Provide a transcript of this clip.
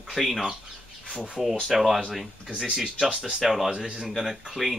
Cleaner for sterilising, because this is just a steriliser. This isn't going to clean